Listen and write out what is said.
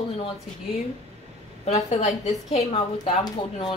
Holding on to you. But I feel like this came out with the I'm holding on.